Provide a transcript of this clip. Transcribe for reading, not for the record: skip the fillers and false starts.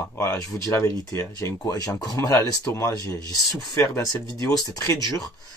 Voilà, je vous dis la vérité, hein. J'ai encore mal à l'estomac, j'ai souffert dans cette vidéo, c'était très dur.